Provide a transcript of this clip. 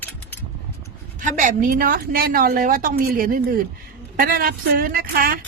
ถ้าแบบนี้เนาะแน่นอนเลยว่าต้องมีเหรียญอื่นๆไม่ได้รับซื้อนะคะ